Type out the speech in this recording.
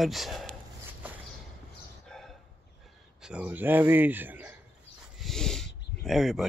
So is Evie's, and everybody.